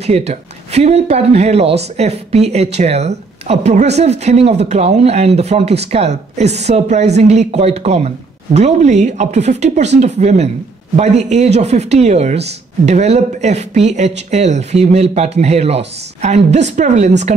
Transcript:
Theatre. Female pattern hair loss, FPHL, a progressive thinning of the crown and the frontal scalp, is surprisingly quite common. Globally, up to 50% of women by the age of 50 years develop FPHL, female pattern hair loss. And this prevalence